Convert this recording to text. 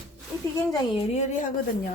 잎이 굉장히 여리여리하거든요.